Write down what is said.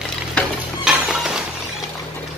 (no speech)